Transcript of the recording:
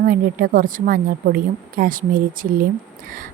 വേണ്ടിയിട്ട് കുറച്ച് മഞ്ഞൾപ്പൊടിയും കാശ്മീരി ചില്ലിയും.